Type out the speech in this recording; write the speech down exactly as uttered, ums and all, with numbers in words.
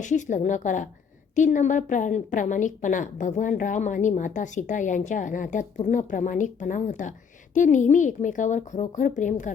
लग्न करा. तीन नंबर प्रा प्रामाणिकपणा. भगवान राम आणि माता सीता यांच्या नात्यात पूर्ण प्रामाणिकपणा होता. ते नेहमी एकमेकावर खरोखर प्रेम.